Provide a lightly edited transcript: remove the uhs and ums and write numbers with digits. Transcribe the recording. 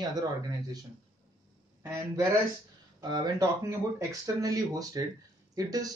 Other organization. And whereas when talking about externally hosted, it is